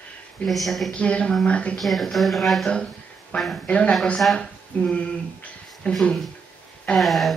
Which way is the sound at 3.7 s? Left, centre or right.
Centre.